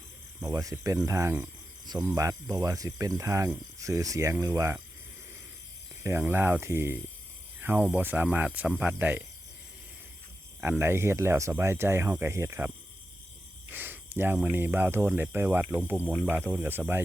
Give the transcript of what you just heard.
บ่ว่าสิเป็นทางสมบัติบ่ว่าสิเป็นทางชื่อเสียงหรือว่า เรื่องราวที่ เฮาบ่สามารถสัมผัสได้ อันใดเฮ็ดแล้วสบายใจเฮาก็เฮ็ดครับ อย่างมื้อนี้บ่าวโทนได้ไปวัดหลวงปู่หมุนบ่าวโทนก็สบาย